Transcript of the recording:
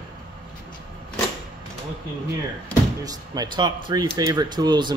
Look in here. Here's my top 3 favorite tools in